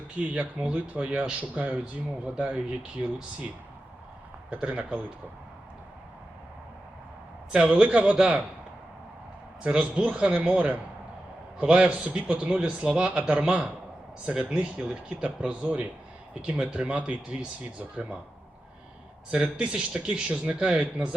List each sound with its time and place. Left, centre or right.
0.2 s speech: centre
4.4 s speech: right
7.5 s speech: right
9.6 s a man's voice: centre
19.3 s a man's voice: centre